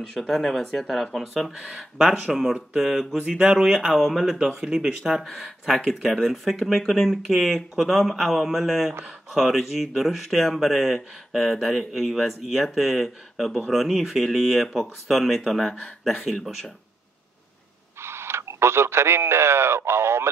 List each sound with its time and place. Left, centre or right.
0.3 s speech: centre
18.0 s speech: right